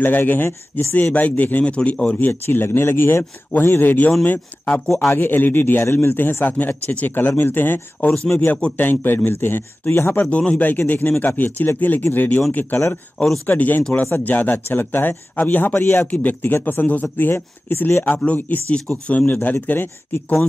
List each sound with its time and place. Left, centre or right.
0.0 s speech: left
2.2 s a man's voice: left
4.9 s a man's voice: left
8.5 s speech: left
9.0 s a man's voice: left
10.3 s speech: centre
10.6 s a man's voice: left
13.6 s a man's voice: left